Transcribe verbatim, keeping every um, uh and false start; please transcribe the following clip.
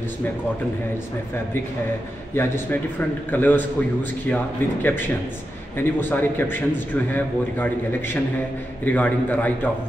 जिसमें कॉटन है, जिसमें फैब्रिक है या जिसमें डिफरेंट कलर्स को यूज़ किया विद कैप्शंस, यानी वो सारे कैप्शंस जो हैं वो रिगार्डिंग इलेक्शन है, regarding the right of.